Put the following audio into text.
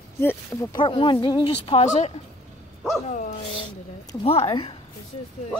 Part one, didn't you just pause it? No, I ended it. Why? It's just.